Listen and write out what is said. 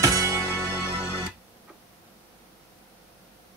(no speech)